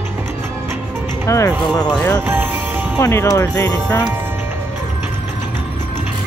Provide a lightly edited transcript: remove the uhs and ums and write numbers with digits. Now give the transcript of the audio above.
Now there's a little hit. $20.80.